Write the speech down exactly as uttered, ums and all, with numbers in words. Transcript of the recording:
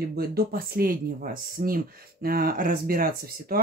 Бы до последнего с ним разбираться в ситуации.